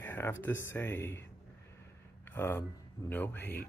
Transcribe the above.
I have to say, no hate.